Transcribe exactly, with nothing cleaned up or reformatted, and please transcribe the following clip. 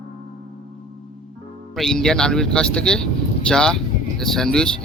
Indian আর্মির কাছ থেকে চা, স্যান্ডউইচ।